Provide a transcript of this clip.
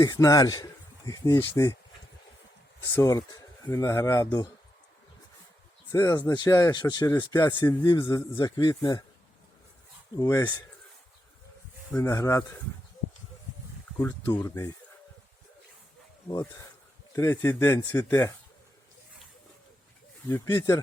Технарь, технічний сорт винограду. Це означає, що через 5-7 днів заквітне увесь виноград культурний. От третій день цвіте Юпітер.